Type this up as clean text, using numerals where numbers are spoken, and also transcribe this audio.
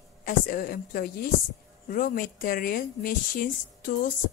As a employees, raw material, machines, tools,